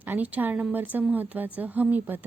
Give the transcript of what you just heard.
आणि 4 नंबरचं महत्त्वाचं हमीपत्र.